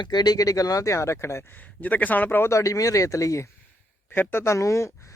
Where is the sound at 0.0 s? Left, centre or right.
Left.